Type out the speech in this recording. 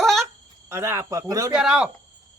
અરે આ પકડો ને. પહેરાવો.